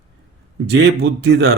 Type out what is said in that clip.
যে বুদ্ধি দ্বারা।